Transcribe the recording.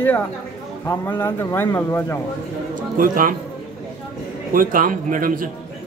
हमला तो वहीं मलवा जाऊँ। कोई काम मैडम से?